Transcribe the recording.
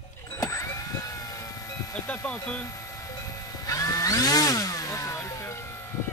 Elle tape un peu. Ça va le faire.